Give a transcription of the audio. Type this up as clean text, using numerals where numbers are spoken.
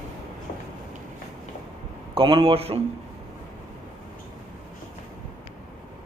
Common washroom.